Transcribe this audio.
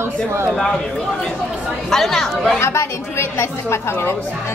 I don't know. I bite into it and I stick my tongue in it.